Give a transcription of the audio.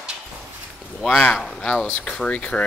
Wow, that was cray cray.